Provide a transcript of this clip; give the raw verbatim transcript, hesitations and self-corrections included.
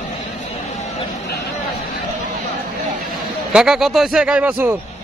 কাকা কত হয়েছে গাই বাছুর?